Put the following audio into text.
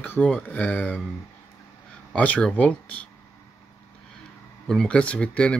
مايكرو 10 فولت، والمكثف التاني.